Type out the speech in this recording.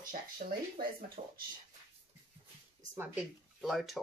Actually, where's my torch? It's my big blowtorch.